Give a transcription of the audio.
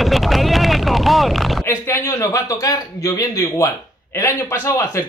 Estaría de cojón. Este año nos va a tocar lloviendo igual. El año pasado acerté.